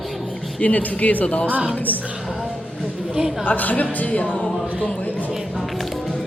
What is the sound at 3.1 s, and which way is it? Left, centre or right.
Speech, centre.